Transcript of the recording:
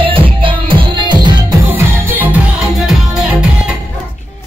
(no speech)